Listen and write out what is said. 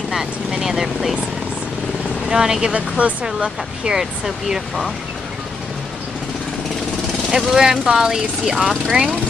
That too many other places. I want to give a closer look up here. It's so beautiful. Everywhere in Bali you see offerings.